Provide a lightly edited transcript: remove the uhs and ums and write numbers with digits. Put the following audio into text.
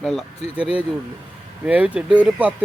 വെള്ളം ചെറിയ ചൂടിൽ വേവിച്ചിട്ട് ഒരു 10